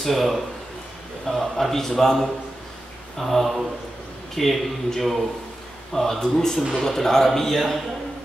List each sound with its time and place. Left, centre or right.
0.0 s a man's voice: centre
7.5 s speech: centre